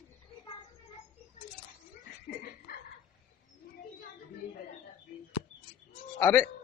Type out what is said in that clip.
अरे।